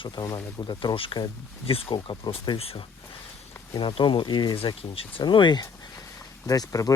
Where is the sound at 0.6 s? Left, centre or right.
Left.